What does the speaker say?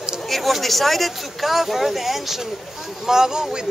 It was decided to cover the ancient marble with